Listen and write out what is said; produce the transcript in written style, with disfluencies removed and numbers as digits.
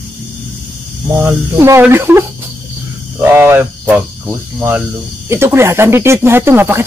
Malu. Malu. Oh, bagus malu. Itu kelihatan titiknya itu nggak pakai.